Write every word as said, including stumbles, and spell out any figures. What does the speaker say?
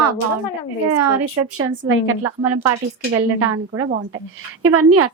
కూడా మనం వేసుకోవచ్చు. రిసెప్షన్స్ లైక్ అట్లా మనం పార్టీస్ కి వెళ్ళటానికి కూడా బాగుంటాయి ఇవన్నీ.